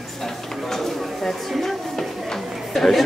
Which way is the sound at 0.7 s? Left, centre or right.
Centre.